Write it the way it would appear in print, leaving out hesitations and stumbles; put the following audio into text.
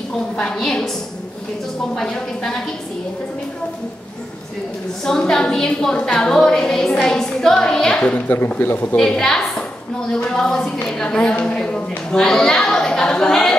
Compañeros, porque estos compañeros que están aquí, sí, este es mi propio, son también portadores de esa historia. No quiero interrumpir la fotografía. Detrás, no, no vamos a decir que detrás de cada mujer, al lado de cada mujer.